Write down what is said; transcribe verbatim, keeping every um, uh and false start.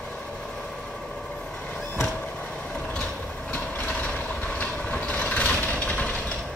(no speech)